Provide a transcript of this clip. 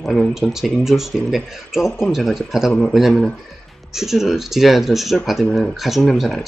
아니면 전체 인조일 수도 있는데, 조금 제가 이제 받아보면, 왜냐면은 슈즈를, 디자이너들은 슈즈를 받으면 가죽 냄새를.